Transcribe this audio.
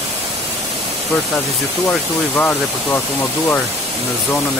Për ta vizituar këtë ujëvarë dhe për t'u akomoduar në zonën.